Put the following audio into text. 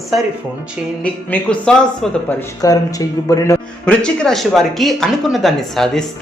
ఒకసారి ఫోన్ చేయండి, మీకు శాశ్వత పరిష్కారం చేయబడిన. వృశ్చిక రాశి వారికి అనుకున్న దాన్ని సాధిస్తారు.